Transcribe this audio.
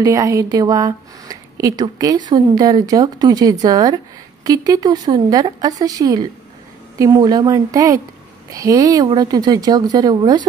आहे देवा. इतके सुंदर जग तुझे जर, किती तू सुंदर असशील. ती मुलं म्हणतायत, हे एवढं तुझं जग जर एवढं.